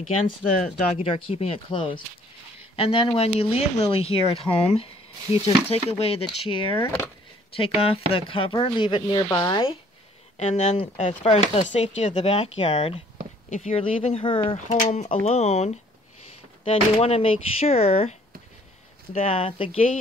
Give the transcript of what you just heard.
Against the doggy door, keeping it closed. And then when you leave Lily here at home, you just take away the chair, take off the cover, leave it nearby. And then as far as the safety of the backyard, if you're leaving her home alone, then you want to make sure that the gate